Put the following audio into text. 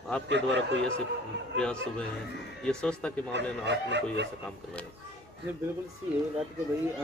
आपके द्वारा कोई ऐसे प्रयास हुए हैं, ये स्वच्छता के मामले में आपने कोई ऐसा काम करवाया? नहीं, बिल्कुल सही है बात कि भाई।